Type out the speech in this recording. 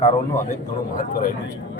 કલાકારોનું અનેક ઘણું મહત્વ રહેલું છે.